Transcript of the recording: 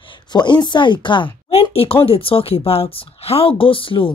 for inside e car when e come dey talk about how go slow.